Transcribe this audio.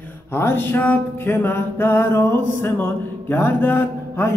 هر شب که مه در آسمان گردد.